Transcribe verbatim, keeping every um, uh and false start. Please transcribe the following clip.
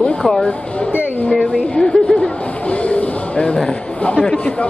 Blue card. Dang, newbie. And then.